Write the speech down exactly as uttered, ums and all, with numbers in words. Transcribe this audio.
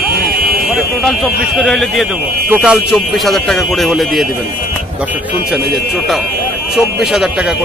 মানে টোটাল চব্বিশ করে হলে দিয়ে দেবো। টোটাল চব্বিশ হাজার টাকা করে হলে দিয়ে দিবেন। দর্শক শুনছেন, এই যে টোটাল চব্বিশ হাজার টাকা করে।